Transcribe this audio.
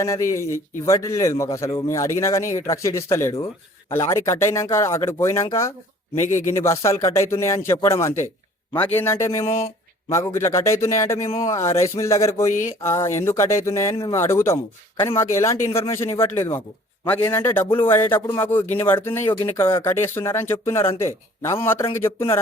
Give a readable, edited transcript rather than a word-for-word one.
అనేది ఇవ్వట్లేదు మాకు అసలు. మేము అడిగినా కానీ ట్రక్ షీట్ ఇస్తలేడు. ఆ లారీ కట్ అయినాక అక్కడికి పోయినాక మీకు గిన్ని బస్తాలు కట్ అవుతున్నాయి అని చెప్పడం అంతే. మాకేందంటే మాకు ఇట్లా కట్ అవుతున్నాయి అంటే మేము ఆ రైస్ మిల్ దగ్గరకు పోయి ఎందుకు కట్ అవుతున్నాయని మేము అడుగుతాము. కానీ మాకు ఎలాంటి ఇన్ఫర్మేషన్ ఇవ్వట్లేదు. మాకేంటంటే డబ్బులు పడేటప్పుడు మాకు గిన్నె పడుతున్నాయి, గిన్నె కట్ చేస్తున్నారు అని చెప్తున్నారు అంతే. నామ మాత్రంగా చెప్తున్నారు.